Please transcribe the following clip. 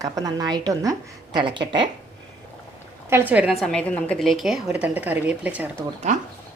അപ്പോൾ നന്നായിട്ടൊന്ന് തിളയ്ക്കട്ടെ. തിളച്ച് വരുന്ന സമയത്ത് നമുക്കിതിലേക്ക് ഒരു തണ്ട് കറിവേപ്പില ചേർത്ത് കൊടുക്കാം.